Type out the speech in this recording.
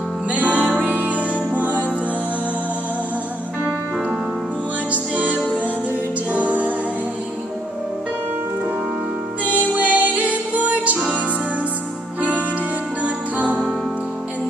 Mary and Martha watched their brother die. They waited for Jesus, he did not come, and